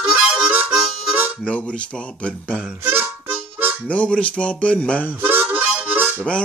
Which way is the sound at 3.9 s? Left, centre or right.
Left.